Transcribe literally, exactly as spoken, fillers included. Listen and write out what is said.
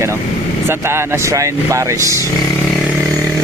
Ano? Santa Ana Shrine Parish.